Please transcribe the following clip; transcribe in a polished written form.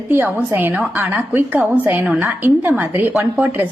ஹெல்த்தியாவும் செய்யணும், ஆனா குயிக்காவும் செய்யணும்னா இந்த மாதிரி ஒன் பாட்.